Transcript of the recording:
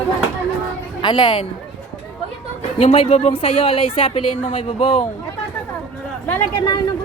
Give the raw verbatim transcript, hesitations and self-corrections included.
Alin? Yung may bubong sa'yo, Alaysa, piliin mo may bubong. Ito, ito, ito. Lalagyan namin ng.